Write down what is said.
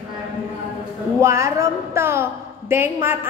Warmte. Denk maar.